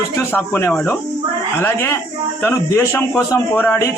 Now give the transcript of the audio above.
చూస్తూ సాక్కునేవాడు. అలాగే తను దేశం కోసం పోరాడి.